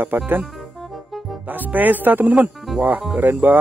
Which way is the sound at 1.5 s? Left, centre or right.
Right.